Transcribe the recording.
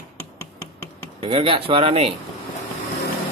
Dengar nggak suara nih?